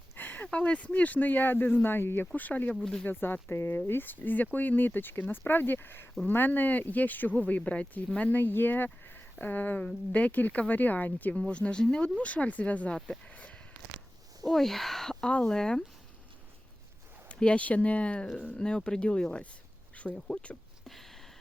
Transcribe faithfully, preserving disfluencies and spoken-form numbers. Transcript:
Але смішно, я не знаю, яку шаль я буду в'язати, з якої ниточки. Насправді в мене є з чого вибрати, в мене є е, декілька варіантів, можна ж і не одну шаль зв'язати. Ой, але я ще не, не оприділилась, що я хочу.